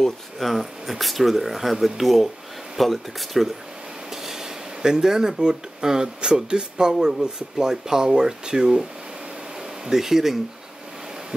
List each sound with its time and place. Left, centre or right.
0.4 s speech: centre
4.1 s speech: centre
6.9 s speech: centre
9.8 s speech: centre